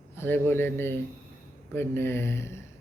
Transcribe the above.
അതേപോലെ തന്നെ പിന്നെ.